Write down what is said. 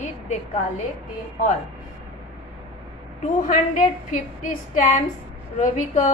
They collect in all? 250 stamps Robico